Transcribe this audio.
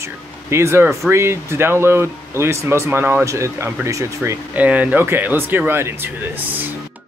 These are free to download, at least in most of my knowledge, I'm pretty sure it's free. And okay, let's get right into this.